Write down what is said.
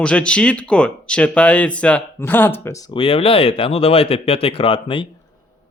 Вже чітко читається надпис. Уявляєте? А ну давайте п'ятикратний.